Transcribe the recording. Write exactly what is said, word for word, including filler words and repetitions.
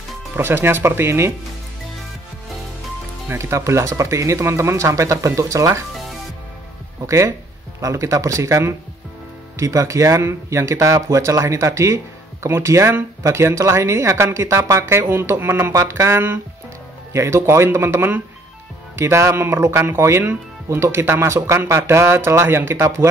Prosesnya seperti ini. Nah, kita belah seperti ini teman-teman sampai terbentuk celah. Oke, lalu kita bersihkan di bagian yang kita buat celah ini tadi. Kemudian bagian celah ini akan kita pakai untuk menempatkan yaitu koin teman-teman. Kita memerlukan koin untuk kita masukkan pada celah yang kita buat.